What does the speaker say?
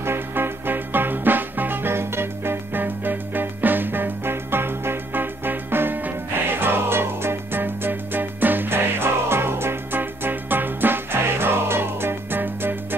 Really?